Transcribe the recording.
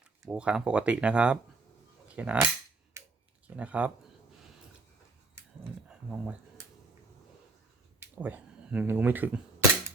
โบค้างปกตินะครับ โอเคนะ โอเคนะครับ ลองมา โอ้ย นิ้วไม่ถึง